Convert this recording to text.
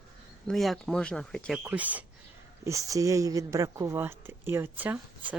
Ну як можна хоч якусь із цієї відбракувати? І оця це.